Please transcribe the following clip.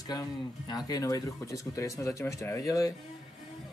Nějaký nový druh potisku, který jsme zatím ještě neviděli.